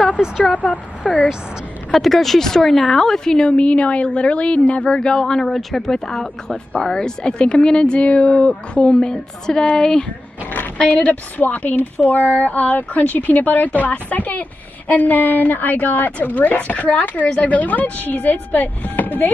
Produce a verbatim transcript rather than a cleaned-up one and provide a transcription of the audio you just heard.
Office drop off first. At the grocery store now, if you know me, you know I literally never go on a road trip without Clif Bars. I think I'm gonna do Cool Mints today. I ended up swapping for uh, crunchy peanut butter at the last second, and then I got Ritz crackers. I really wanted Cheez-Its, but they